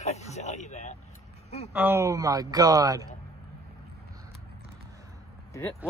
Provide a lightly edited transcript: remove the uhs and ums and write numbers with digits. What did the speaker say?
I tell you that. Oh my God. Is it?